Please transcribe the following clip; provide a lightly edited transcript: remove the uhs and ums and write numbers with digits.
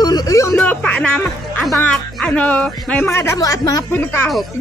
Yung lupa na ang mga ano, may mga damo at mga puno kahoy.